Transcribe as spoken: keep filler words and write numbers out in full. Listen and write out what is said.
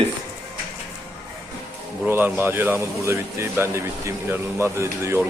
Buralar maceramız burada bitti. Ben de bittim. İnanılmaz derecede yorgun.